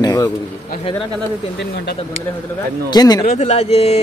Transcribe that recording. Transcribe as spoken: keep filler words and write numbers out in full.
ଆଉ ସେଦିନ କେନ୍ତା ସେ ତିନି ତିନି ଘଣ୍ଟା ତ ଗୁନ୍ଦଲେ ହଉଥିଲା। କେନ୍ ଦିନ? ଥିଲା ଯେ।